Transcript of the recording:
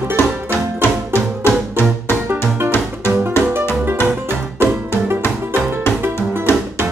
(no speech)